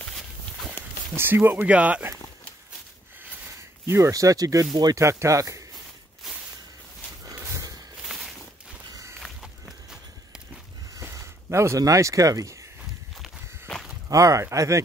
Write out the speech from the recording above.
Let's see what we got. You are such a good boy, Tuk Tuk. That was a nice covey. All right, I think